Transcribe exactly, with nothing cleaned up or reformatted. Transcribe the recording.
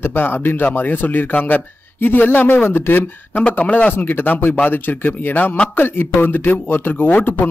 அப்படின்ற மாதிரியும் சொல்லியிருக்காங்க. இது எல்லாமே வந்துட்டு நம்ம கமலஹாசன் கிட்ட தான் போய் பாதிச்சிருக்கு. ஏன்னா மக்கள் இப்போ வந்துட்டு ஒருத்தருக்கு ஓட்டு போடணும்.